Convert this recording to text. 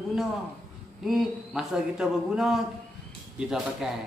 Guna. Ni masa kita berguna, kita pakai.